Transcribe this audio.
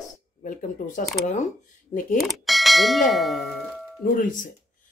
Welcome to Usha's உலகம். இன்றைக்கி வெள்ளை நூடுல்ஸு.